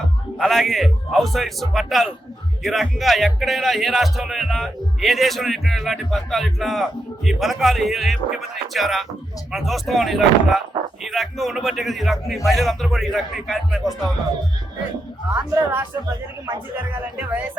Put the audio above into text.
అలాగే house rights పట్టాలు ఈ రకంగా ఎక్కడైనా ఏ రాష్ట్రంలో అయినా ఏ దేశంలో ఎక్కడ ఇలాంటి పట్టాలు ఇట్లా ఈ పథకాలు ఏ ముఖ్యమంత్రి ఇచ్చారా మనం చూస్తాం. ఈ రకంగా ఉండబట్టే కదా ఈ రకంగా ఈ మహిళలందరూ కూడా ఈ రకంగా ఈ కార్యక్రమానికి వస్తా ఉన్నారు. ఆంధ్ర రాష్ట్ర ప్రజలకి మంచి జరగాలంటే వైఎస్.